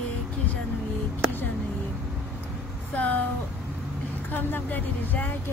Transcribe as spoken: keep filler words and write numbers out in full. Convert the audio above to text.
Ki jan nou ye, ki jan nou ye? So, kòm n ap gade deja ke.